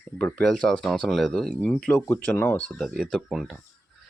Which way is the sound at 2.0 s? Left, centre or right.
Left.